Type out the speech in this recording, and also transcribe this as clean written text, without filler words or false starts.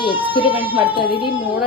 Experiment ಮಾಡ್ತಾ ಇದ್ದೀನಿ, ನೋಡೋಣ.